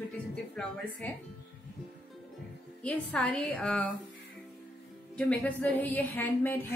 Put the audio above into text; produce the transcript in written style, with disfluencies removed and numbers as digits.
छोटे छोटे फ्लावर्स हैं। ये सारे जो मेखला चादर है ये हैंडमेड है।